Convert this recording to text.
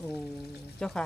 โอ้ เจ้าค่ะ